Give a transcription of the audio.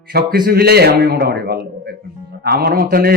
সবকিছু মিলেই আমি মোটামুটি ভালো এখন। আমার মতনই।